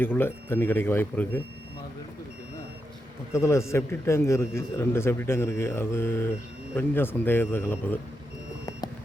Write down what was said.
தண்ணி கிடைக்க வாய்ப்பு இருக்குது. பக்கத்தில் செப்டி டேங்க் இருக்குது, 2 செப்டி டேங்க் இருக்குது. அது கொஞ்சம் சந்தேகத்தை கலப்புது.